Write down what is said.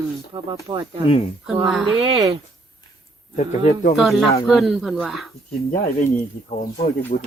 เพราะว่าพ่อเจ้า อืม เพิ่นว่า ของเด้ เฮ็ดก็เฮ็ดตัว ต้อนรับเพิ่นเพิ่นว่า ทิมย้ายไปนี่ที่เขาอำเภอจังบุญ